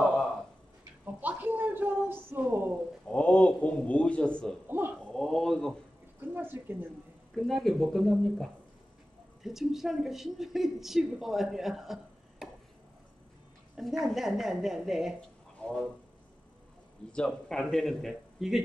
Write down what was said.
아, 빡킹 날 줄 알았어. 공 모으셨어. 어머. 이거. 끝날 수 있겠는데. 끝나게 뭐 끝납니까? 대충 치라니까 신중하게 치고 말이야. 안 돼, 안 돼, 안 돼, 안 돼, 안 돼. 2점. 안 되는데. 이게.